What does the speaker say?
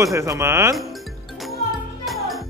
이곳에서만.